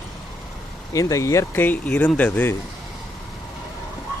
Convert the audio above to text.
இந்த இயற்கை இருந்தது.